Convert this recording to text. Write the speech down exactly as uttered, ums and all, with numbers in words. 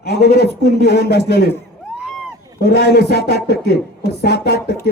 अगोदरच कुणबी होऊन बसलेले, राहिले सात आठ टक्के. मग सात आठ टक्के.